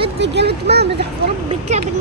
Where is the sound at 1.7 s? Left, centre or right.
Right.